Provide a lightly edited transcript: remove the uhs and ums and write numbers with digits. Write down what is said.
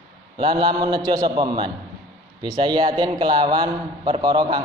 Lan lamun nejo sapa man bisayatin kelawan perkara kang.